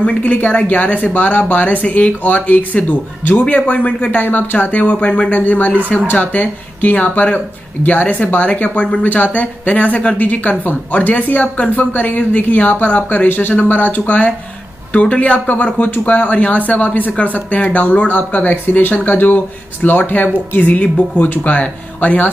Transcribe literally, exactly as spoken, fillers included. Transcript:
के लिए कह रहा है ग्यारह से बारह, बारह से एक और एक से दो। जो भी अपॉइंटमेंट का टाइम आप चाहते हैं वो अपॉइंटमेंट टाइम, जैसे मान लीजिए हम चाहते हैं कि यहाँ पर ग्यारह से बारह के अपॉइंटमेंट में चाहते हैं, then यहाँ से कर दीजिए कंफर्म। और जैसे ही आप कंफर्म करेंगे तो देखिए यहाँ पर आपका रजिस्ट्रेशन नंबर आ चुका है, टोटली आपका वर्क हो चुका है। और यहाँ से अब आप इसे कर सकते हैं डाउनलोड। आपका वैक्सीनेशन का जो स्लॉट है वो इजीली बुक हो चुका है। और यहाँ।